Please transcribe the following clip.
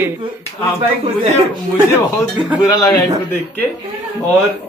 मुझे बहुत बुरा लगा इनको देख के। और।